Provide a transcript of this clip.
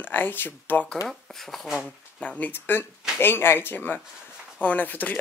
Een eitje bakken. Even gewoon, nou niet één eitje, maar gewoon even 3.